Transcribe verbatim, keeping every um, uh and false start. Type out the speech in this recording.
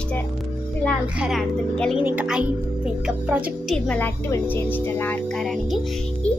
ഇഷ്ടമുള്ള ആൾക്കാരാണെന്നുണ്ടെങ്കിൽ, അല്ലെങ്കിൽ നിങ്ങൾക്ക് I makeup project ചെയ്ത് നല്ല അടിപൊളി ചെയ്യാൻ ഇഷ്ടമുള്ള ആൾക്കാരാണെങ്കിൽ ഈ.